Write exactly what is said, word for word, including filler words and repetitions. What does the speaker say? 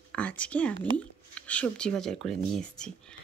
আজকে আমি সবজি বাজার করে নিয়ে এসেছি।